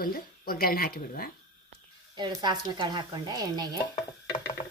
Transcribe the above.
ಒಂದು ಒಗ್ಗರಣೆ ಹಾಕಿಬಿಡುವ. 2 ಸಾಸಿವೆ ಕಾಳು ಹಾಕ್ಕೊಂಡೆ ಎಣ್ಣೆಗೆ.